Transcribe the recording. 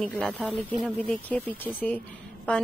निकला था, लेकिन अभी देखिए पीछे से पानी।